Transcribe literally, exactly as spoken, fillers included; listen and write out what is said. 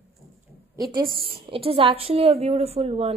It is it is actually a beautiful one.